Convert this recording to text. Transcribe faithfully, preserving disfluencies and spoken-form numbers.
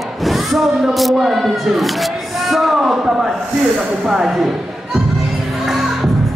Song number one, D J. Solta a batida, compadre.